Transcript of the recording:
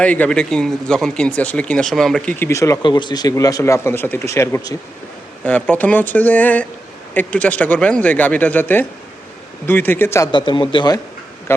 এই গাভীটা যখন কিনছি, আসলে কেনার সময় আমরা কী কী বিষয় লক্ষ্য করছি সেগুলো আসলে আপনাদের সাথে একটু শেয়ার করছি। প্রথমে হচ্ছে যে একটু চেষ্টা করবেন যে গাভীটা যাতে 2 থেকে 4 দাঁতের মধ্যে হয়।